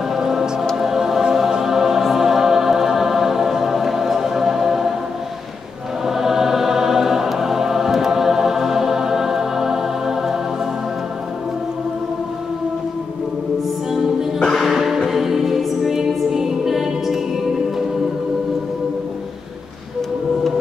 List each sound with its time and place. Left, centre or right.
0.1 s music: centre
0.7 s choir: centre
6.0 s choir: centre
14.6 s music: centre